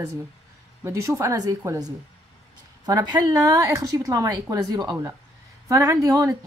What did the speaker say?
0. بدي أشوف أنا إذا equal 0، فأنا بحلها، آخر شيء بيطلع معي equal 0 أو لا. فأنا عندي هون.